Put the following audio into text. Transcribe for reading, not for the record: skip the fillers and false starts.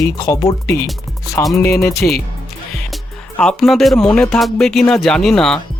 এই খবরটি সামনে এনেছে। আপনাদের মনে থাকবে কিনা জানি না।